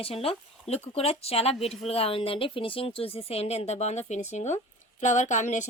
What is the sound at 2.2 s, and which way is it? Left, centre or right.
Speech, left.